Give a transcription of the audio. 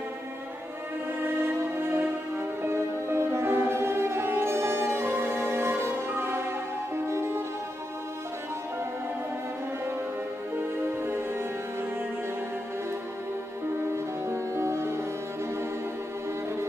(no speech)